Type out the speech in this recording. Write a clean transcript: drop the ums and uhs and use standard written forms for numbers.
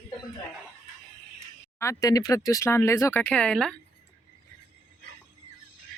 आत्याने प्रत्युषला आणलंय झोका खेळायला.